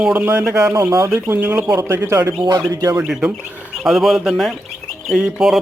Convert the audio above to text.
മൂടുന്നതിന്റെ കാരണം ഒന്നാമത് ഈ കുഞ്ഞുങ്ങൾ പുറത്തേക്ക് ചാടി പോവാതിരിക്കാൻ വേണ്ടിയിട്ടും അതുപോലെ തന്നെ ഈ